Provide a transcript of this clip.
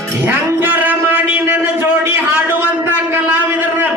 ಹೆಂಗರ ಮಾಡಿ ನನ್ನ ಜೋಡಿ ಹಾಡುವಂತ ಕಲಾವಿದರನ್ನ.